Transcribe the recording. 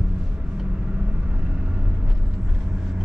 (no speech)